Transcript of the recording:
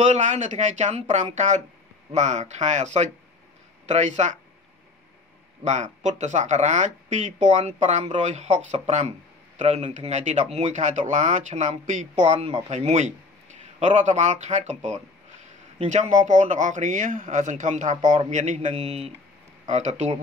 ធ្វើឡើងនៅថ្ងៃច័ន្ទ5កើតបាទខែអស្សុជត្រីស័កបាទពុទ្ធសករាជ2565ត្រូវនឹងថ្ងៃទី11ខែតុលាឆ្នាំ2021រដ្ឋបាលខេត្តកំពត។ អញ្ចឹងបងប្អូនទាំងអស់គ្នាសង្ឃឹមថាព័ត៌មាននេះនឹងទទួល។